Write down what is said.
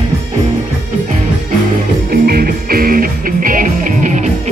(no speech)